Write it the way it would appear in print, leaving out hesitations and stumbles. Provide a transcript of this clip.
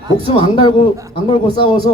목숨 안 걸고 싸워서.